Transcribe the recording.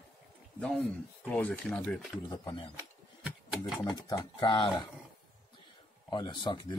Dá um close aqui na abertura da panela. Vamos ver como é que tá a cara. Olha só que delícia.